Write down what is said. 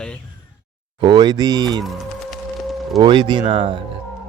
ওই দিন আর।